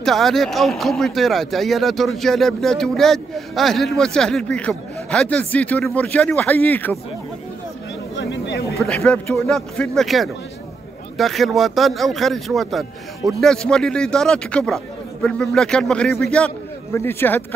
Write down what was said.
تعاليق أو الكومنتيرات. عيالات ورجال، بنات ولاد، أهلا وسهلا بكم. هذا الزيتون المرجاني وحييكم في الحباب تؤنق في مكانه داخل الوطن أو خارج الوطن. والناس مالي الإدارات الكبرى بالمملكة المغربية من شاهد.